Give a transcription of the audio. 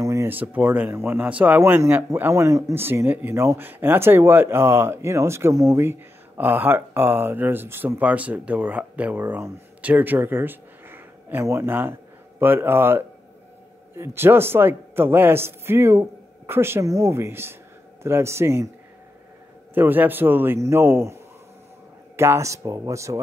We need to support it and whatnot. So I went and seen it, you know. And I tell you what, you know, it's a good movie. There's some parts that were tear jerkers and whatnot. But just like the last few Christian movies that I've seen, there was absolutely no gospel whatsoever.